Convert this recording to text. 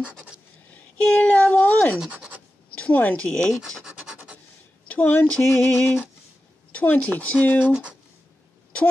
11, 28, 20, 22,